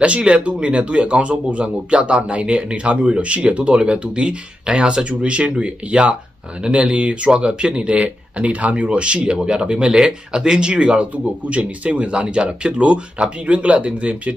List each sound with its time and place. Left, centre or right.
0.0 s speech: right
9.9 s speech: centre; by 14.3 s right